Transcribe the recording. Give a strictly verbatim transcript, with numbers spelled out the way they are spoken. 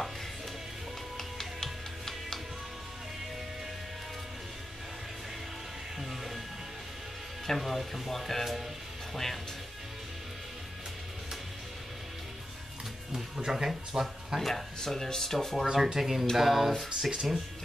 Hmm. Kemba can block a plant. Which okay? It's block plant? Yeah, so there's still four of So you're them. taking uh, twelve. sixteen?